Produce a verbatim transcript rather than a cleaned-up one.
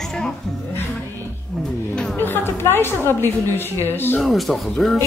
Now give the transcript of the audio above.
Nu gaat de pleister erop, lieve Lucius. Nou, is dat gebeurd?